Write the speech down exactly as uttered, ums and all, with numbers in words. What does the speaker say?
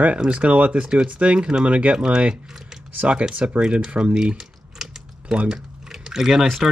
All right, I'm just gonna let this do its thing, and I'm gonna get my socket separated from the plug. Again, I started